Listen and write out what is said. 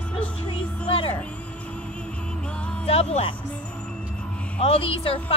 Christmas tree sweater, double X. All these are